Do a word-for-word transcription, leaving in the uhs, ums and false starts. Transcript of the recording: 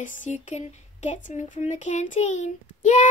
You can get something from the canteen. Yeah!